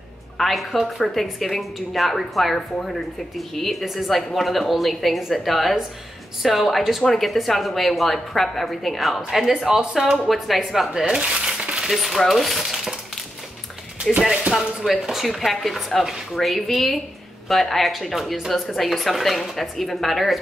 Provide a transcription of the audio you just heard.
I cook for Thanksgiving do not require 450 heat. This is like one of the only things that does. So I just want to get this out of the way while I prep everything else. And this also, what's nice about this roast, is that it comes with 2 packets of gravy, but I actually don't use those because I use something that's even better.